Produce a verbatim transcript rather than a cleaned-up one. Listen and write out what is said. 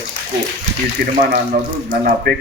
ಈ ಸಿನಿಮಾನ ಅನ್ನೋದು ನನ್ನ ಅಪೇಕ್ಷೆ.